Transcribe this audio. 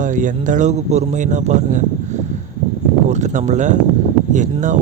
எந்த அளவுக்கு பொறுமைன்னா பாருங்கள், ஒருத்தர் நம்மளை என்ன.